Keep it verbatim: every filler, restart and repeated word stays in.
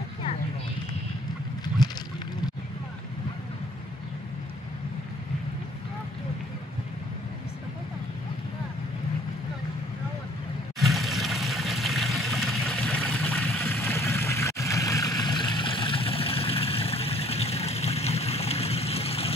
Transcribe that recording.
(no speech)